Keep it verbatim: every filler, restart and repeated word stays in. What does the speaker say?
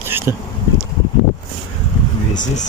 Түштү. This is.